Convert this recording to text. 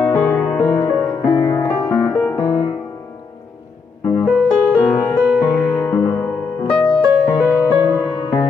(no speech)